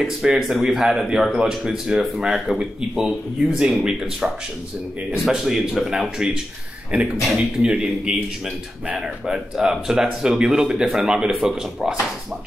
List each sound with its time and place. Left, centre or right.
0.0 s speech: centre
5.3 s speech: centre
6.9 s speech: right
7.3 s speech: centre